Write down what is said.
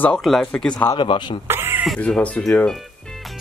Was auch ein Lifehack ist, Haare waschen. Wieso hast du hier